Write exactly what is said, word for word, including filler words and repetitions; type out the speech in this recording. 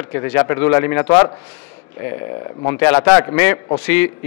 Qui a déjà perdu l'éliminatoire, euh, monter à l'attaque, mais aussi.